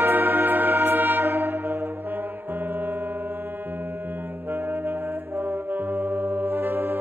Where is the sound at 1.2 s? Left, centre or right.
Right.